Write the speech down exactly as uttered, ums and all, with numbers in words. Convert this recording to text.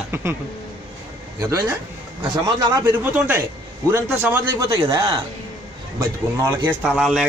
అర్థమైందా? ఆ సమాధులు అలా పెరిగిపోతుంటాయి, ఊరంతా సమాధులు అయిపోతాయి కదా. బతికున్న వాళ్ళకే స్థలాలు లేక.